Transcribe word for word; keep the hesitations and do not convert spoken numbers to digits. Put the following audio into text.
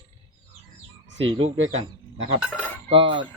สี่ลูกด้วยกันนะครับ ก็